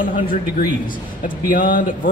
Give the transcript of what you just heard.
100 degrees. That's beyond.